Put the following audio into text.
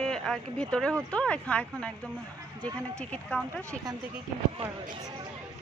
আর কি ভেতরে হতো, এখন একদম যেখানে টিকিট কাউন্টার সেখান থেকে কিন্তু করা হয়েছে।